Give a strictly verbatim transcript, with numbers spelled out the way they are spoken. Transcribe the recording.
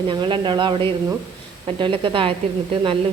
ഞങ്ങൾ രണ്ടാളും അവിടെ ഇരുന്നു. മറ്റവരൊക്കെ താഴത്തിരുന്നിട്ട് നല്ല.